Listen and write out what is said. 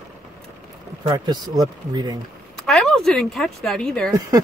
Practice lip reading. I almost didn't catch that either.